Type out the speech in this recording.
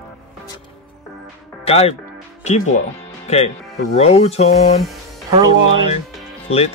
Guy Giblo. Okay, Rotom, Purrloin, Lit.